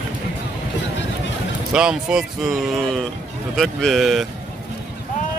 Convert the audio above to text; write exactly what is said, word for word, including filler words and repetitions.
So I'm forced to, to take the.